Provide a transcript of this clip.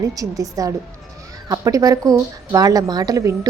చింతిస్తాడు. అప్పటి వరకు వాళ్ళ మాటలు వింటూ.